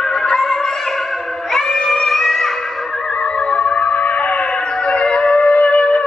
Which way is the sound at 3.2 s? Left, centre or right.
Left.